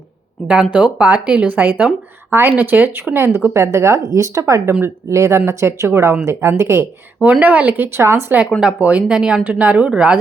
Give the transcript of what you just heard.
దాంతో పార్టీలు సైతం ఆయన్ను చేర్చుకునేందుకు పెద్దగా ఇష్టపడడం లేదన్న చర్చ కూడా ఉంది. అందుకే ఉండవల్లికి ఛాన్స్ లేకుండా పోయిందని అంటున్నారు.